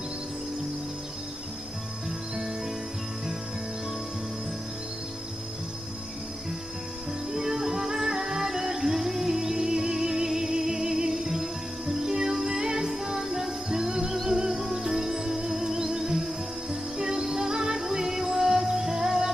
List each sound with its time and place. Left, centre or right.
7.3 s music: centre